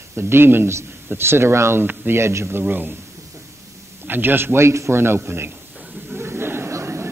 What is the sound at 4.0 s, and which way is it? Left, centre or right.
A man's voice, right.